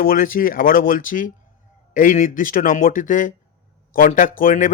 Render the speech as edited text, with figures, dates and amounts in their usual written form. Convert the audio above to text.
বলেছি, আবারও বলছি, এই নির্দিষ্ট নম্বরটিতে কন্ট্যাক্ট করে নেবেন।